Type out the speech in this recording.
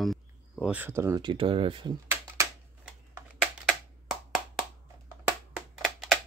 অসাধারণ একটি toy rifle.